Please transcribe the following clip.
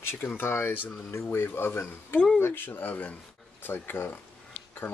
Chicken thighs in the NuWave oven, convection oven. It's like Colonel